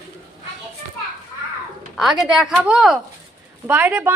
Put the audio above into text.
আগে দেখাবো বাইরে।